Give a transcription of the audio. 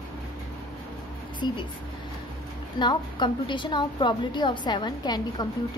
See this. Now computation of probability of 7 can be computed.